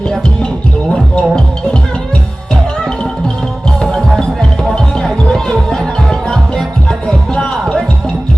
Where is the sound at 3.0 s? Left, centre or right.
Centre.